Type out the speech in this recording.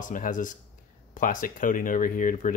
It has this plastic coating over here to